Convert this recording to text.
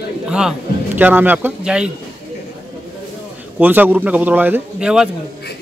हाँ। क्या नाम है आपका? जाहिद। कौन सा ग्रुप ने कबूतर उड़ाए थे? देवास ग्रुप।